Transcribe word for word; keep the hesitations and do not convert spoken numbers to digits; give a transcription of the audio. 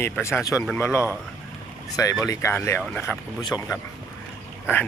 ประชาชนเป็นมารอ ใส่บริการแล้วนะครับ คุณผู้ชมครับ อ่ะ